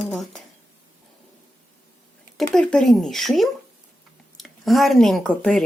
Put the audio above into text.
Салат. Тепер перемішуємо. Гарненько.